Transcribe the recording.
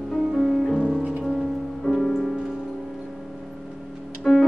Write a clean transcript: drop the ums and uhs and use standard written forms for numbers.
(no speech)